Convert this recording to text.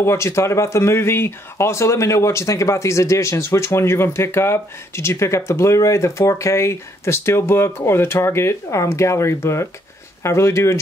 What you thought about the movie. Also, let me know what you think about these editions. Which one you're going to pick up. Did you pick up the Blu-ray, the 4K, the Steelbook, or the Target Gallery book? I really do enjoy.